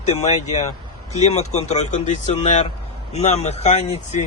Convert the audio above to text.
Мультимедіа, клімат-контроль, кондиціонер на механіці.